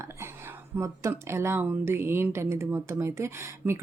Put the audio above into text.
మొత్తం ఎలా ఉంది ఏంటనేది మొత్తం అయితే మీకు.